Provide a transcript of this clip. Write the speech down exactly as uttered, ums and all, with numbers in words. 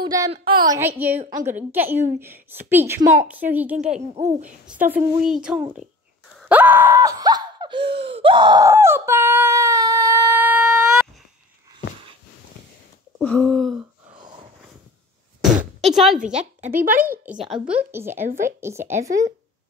Them. Oh, I hate you. I'm gonna get you speech marks so he can get you all stuff and retarded. Oh, oh, it's over, yeah, everybody? Is it over? Is it over? Is it over?